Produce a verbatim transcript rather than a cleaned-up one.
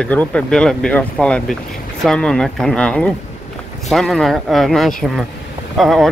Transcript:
Grupe bile bi ostale bi samo na kanalu, samo na našem.